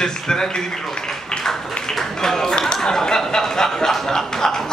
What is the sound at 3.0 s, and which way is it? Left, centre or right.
Speech, left.